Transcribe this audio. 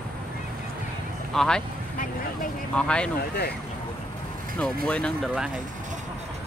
អស់ហើយអស់ហើយនោះនោះមួយនឹងដុល្លារហើយ។